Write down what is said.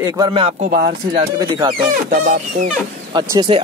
एक बार मैं आपको बाहर से जाके भी दिखाता हूँ, तब आपको अच्छे से।